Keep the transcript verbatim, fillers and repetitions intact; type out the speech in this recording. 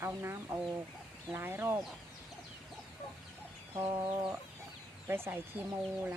เอาน้ำออกหลายรอบ พอ ไปใส่คีโม